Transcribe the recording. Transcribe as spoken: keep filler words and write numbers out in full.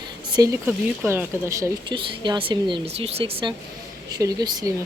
Sellika büyük var arkadaşlar üç yüz. Yaseminlerimiz yüz seksen. Şöyle göstereyim.